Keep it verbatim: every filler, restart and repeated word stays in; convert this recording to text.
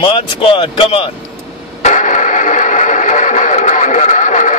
Mod Squad, come on.